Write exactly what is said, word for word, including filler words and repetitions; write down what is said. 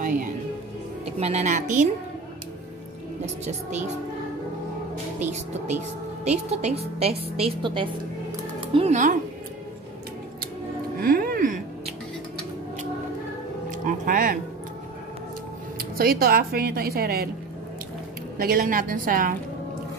Ayan. Tikman na natin. Let's just taste. Taste to taste. Taste to taste. Taste. Taste to taste. Mm, no. Mm. Okay. So, ito, after nito iseret, lagay lang natin sa